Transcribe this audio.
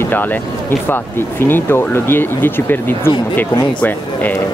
Digitale. Infatti, finito il 10x di zoom, che comunque è